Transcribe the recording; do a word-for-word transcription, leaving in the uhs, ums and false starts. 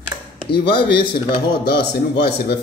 E vai ver se ele vai rodar, se não vai, se ele vai